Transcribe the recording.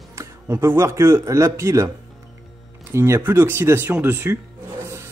On peut voir que la pile, il n'y a plus d'oxydation dessus.